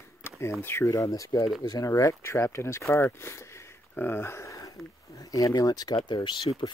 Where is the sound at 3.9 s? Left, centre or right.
Left.